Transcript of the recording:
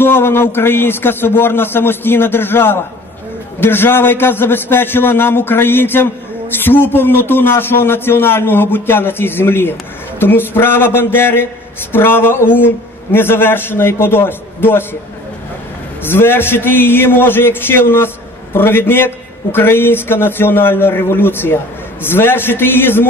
Українська соборна самостійна держава. Держава, яка забезпечила нам, українцям, всю повноту нашого національного буття на цій землі. Тому справа Бандери, справа ОУН не завершена і досі. Звершити її може, як вчив нас провідник, українська національна революція. Звершити її зможе.